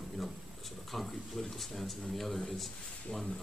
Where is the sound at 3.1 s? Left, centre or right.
Left.